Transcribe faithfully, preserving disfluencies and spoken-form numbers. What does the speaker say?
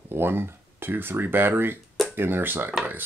One, two, three battery in there sideways.